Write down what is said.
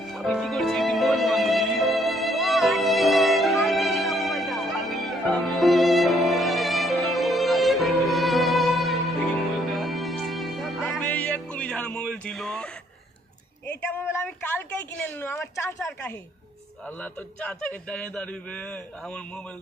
আমি কি করছি? তুই মোবাইল বান্ধিলি? ও, আজকে নয়, কালকে নিলাম মোবাইলটা। দেখি মোবাইলটা। আবে, এক কমি ঝাড় মোবাইল ছিল। এটা মোবাইল আমি কালকেই কিনে নিলাম আমার চাচার কাছে। আল্লাহ, তো চাচাকে দেখাই দাঁড়িয়ে আমার মোবাইল।